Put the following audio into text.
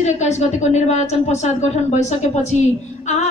21 गतेको निर्वाचन पश्चात गठन भइसकेपछि।